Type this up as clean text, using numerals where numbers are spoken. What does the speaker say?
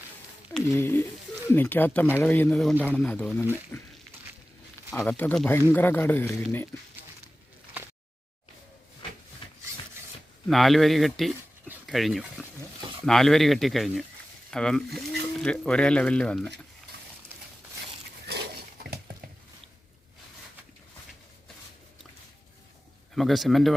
ഈ നിൽക്കാത്ത മഴ പെയ്യുന്നത് കൊണ്ടാണെന്നാണ് തോന്നുന്നത്. അകത്തൊക്കെ ഭയങ്കര കാട് കയറി. പിന്നെ നാല് വരി കെട്ടി കഴിഞ്ഞു, നാല് വരി കെട്ടി കഴിഞ്ഞു. അപ്പം ഒരേ ലെവലിൽ വന്ന് നമുക്ക് സിമൻറ്റ്.